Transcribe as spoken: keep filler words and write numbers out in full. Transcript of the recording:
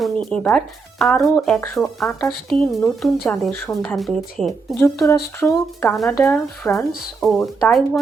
এবার আরও একশো আটাশটি নতুন চাঁদের সন্ধান পেয়েছে। যুক্তরাষ্ট্র, কানাডা, ফ্রান্স ও তাইওয়ান।